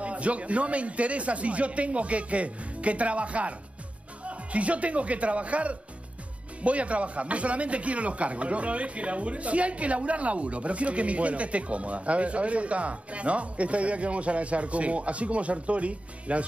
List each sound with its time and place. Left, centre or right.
0.0 s speech: right